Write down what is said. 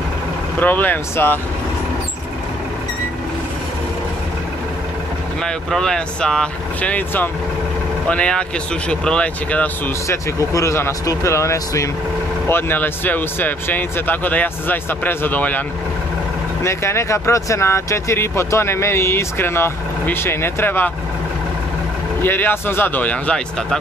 Imaju problem sa pšenicom. One jake suše u proleće kada su setve kukuruza nastupile, one su im odnele sve useve pšenice, tako da ja sam zaista prezadovoljan. Neka je neka procena 4,5 tone, meni iskreno više i ne treba, jer ja sam zadovoljan, zaista.